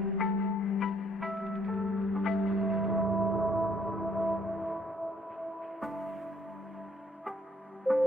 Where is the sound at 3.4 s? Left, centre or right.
Centre.